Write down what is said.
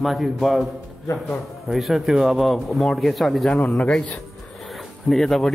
माथि रहेछ त्यो, अब मड्केछ, अलि जानुहुन्न गाइस। अनि यतापट्टि।